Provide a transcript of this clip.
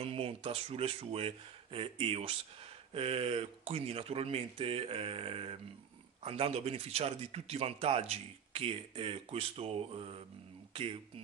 Monta sulle sue EOS. Quindi naturalmente andando a beneficiare di tutti i vantaggi che